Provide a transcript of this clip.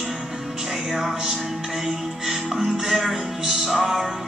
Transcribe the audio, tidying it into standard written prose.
And chaos and pain. I'm there in your sorrow.